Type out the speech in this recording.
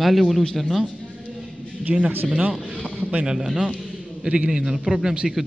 مع الأول واش درنا؟ جينا حسبنا، حطينا لهنا، ريغلينا. ال problème c'est que.